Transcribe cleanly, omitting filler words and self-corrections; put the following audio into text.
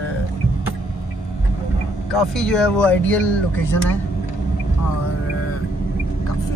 काफ़ी जो है वो आइडियल लोकेशन है और काफ़ी।